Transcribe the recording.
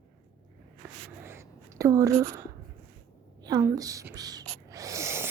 Doğru. Yanlışmış.